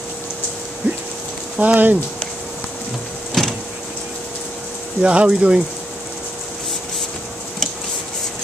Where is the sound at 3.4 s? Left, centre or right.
Centre.